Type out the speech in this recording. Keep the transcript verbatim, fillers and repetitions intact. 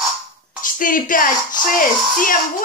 Четыре, пять, шесть, семь, восемь.